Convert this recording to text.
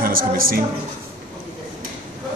Cameras can be seen.